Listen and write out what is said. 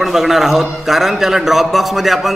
आपण बघणार आहोत, कारण त्याला ड्रॉपबॉक्समध्ये आपण.